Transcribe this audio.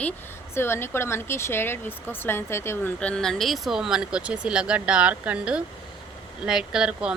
So ఇవన్నీ కూడా మనకి shaded viscose lines అయితే ఉంటుందండి. సో మనకి వచ్చేసి ఇలాగా dark and light colour.